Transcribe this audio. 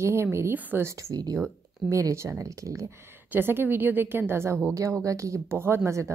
ये है मेरी फर्स्ट वीडियो मेरे चैनल के लिए। जैसा कि वीडियो देख के अंदाज़ा हो गया होगा कि ये बहुत मज़ेदार।